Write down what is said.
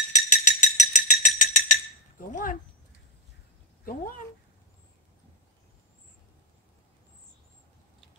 Go on. Go on.